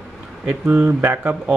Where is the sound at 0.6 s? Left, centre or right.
Right.